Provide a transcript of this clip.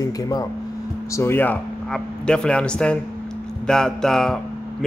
Came out. So yeah, I definitely understand that.